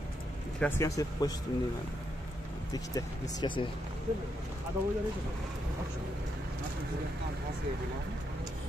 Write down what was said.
Kraska ham sepib qo'yishdi deyman. Bitta ikkita diskasi.